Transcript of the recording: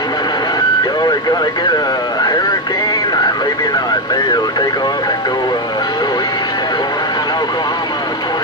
Y'all are gonna get a hurricane? Maybe not. Maybe it'll take off and go east. Oklahoma.